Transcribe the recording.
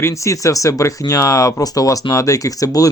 Корінці — це все брехня, просто у вас на деяких цибулинках.